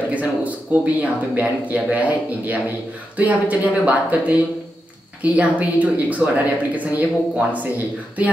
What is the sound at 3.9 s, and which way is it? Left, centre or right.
Speech, centre.